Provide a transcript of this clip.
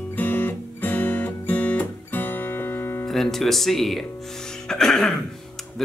And then to a C. The